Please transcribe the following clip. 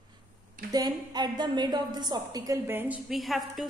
Then at the mid of this optical bench, we have to